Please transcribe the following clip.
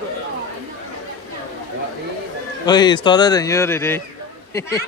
Oh, he's taller than you already.